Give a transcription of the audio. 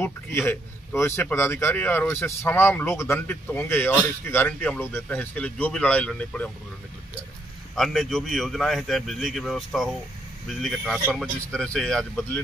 लूट की है तो ऐसे पदाधिकारी और वैसे तमाम लोग दंडित होंगे और इसकी गारंटी हम लोग देते हैं। इसके लिए जो भी लड़ाई लड़नी पड़े हम लोग लड़ने के लिए तैयार हैं। अन्य जो भी योजनाएं हैं, चाहे बिजली की व्यवस्था हो, बिजली के ट्रांसफार्मर जिस तरह से आज बदले।